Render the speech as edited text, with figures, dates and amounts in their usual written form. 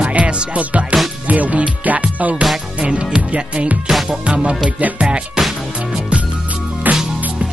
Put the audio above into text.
Ask for the unk, yeah, we've got a rack. And if you ain't careful, I'ma break that back.